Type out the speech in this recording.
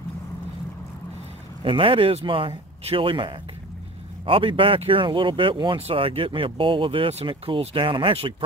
And that is my Chili Mac. I'll be back here in a little bit once I get me a bowl of this and it cools down. I'm actually